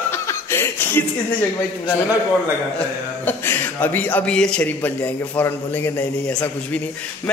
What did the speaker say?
किसने शोकी भाई चूना चूना कौन लगाता है यार? अभी ये शरीफ बन जाएंगे, फ़ौरन बोलेंगे नहीं नहीं ऐसा कुछ भी नहीं। मैं।